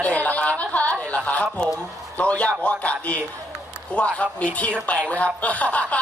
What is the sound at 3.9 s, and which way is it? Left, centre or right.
Speech, centre.